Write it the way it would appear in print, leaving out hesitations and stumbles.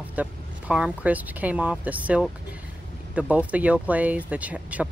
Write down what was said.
The Parm Crisp came off, the silk, both the Yoplaits, the